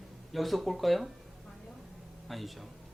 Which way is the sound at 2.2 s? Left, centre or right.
Centre.